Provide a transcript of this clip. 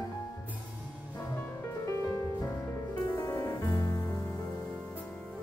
(no speech)